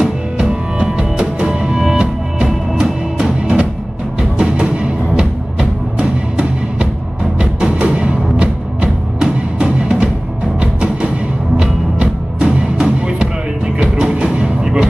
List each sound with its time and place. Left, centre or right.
0.0 s music: centre
4.2 s music: centre